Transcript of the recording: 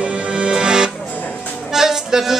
This little